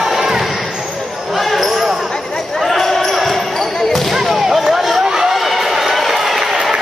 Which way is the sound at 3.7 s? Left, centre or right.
Centre.